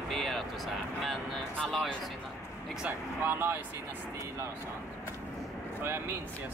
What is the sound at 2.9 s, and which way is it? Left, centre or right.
Vehicle, right.